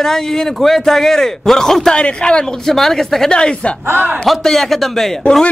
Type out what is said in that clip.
Yihiin kuwee taageeraya? War qubta ani qaadan Muqdisho maalin kasta ka dhacaysa, horta yaa ka dambeeya?